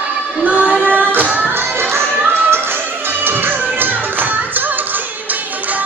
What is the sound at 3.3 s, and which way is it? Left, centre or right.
Music, right.